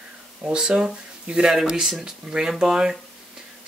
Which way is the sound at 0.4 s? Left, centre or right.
Centre.